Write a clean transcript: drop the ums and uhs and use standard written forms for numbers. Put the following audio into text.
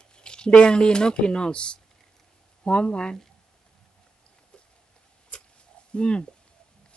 แดงดีเนาะพี่น้อง หอมหวาน